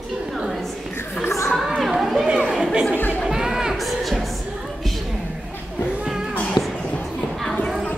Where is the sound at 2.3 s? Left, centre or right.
Centre.